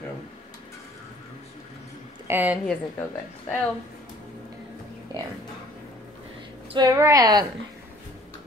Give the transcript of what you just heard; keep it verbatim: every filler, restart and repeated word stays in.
And he doesn't feel good. So, yeah. That's where we're at.